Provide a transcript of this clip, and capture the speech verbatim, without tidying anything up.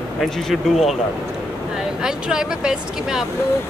And she should do all that. I'll try my best कि मैं आप लोगों।